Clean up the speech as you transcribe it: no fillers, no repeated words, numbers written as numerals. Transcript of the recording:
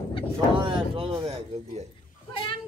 চলো রে, চলো রে, জলদি আয়।